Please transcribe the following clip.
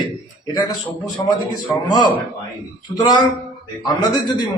এটা একটা সভ্য সমাজে কি সম্ভব? সুতরাং আপনাদের যদি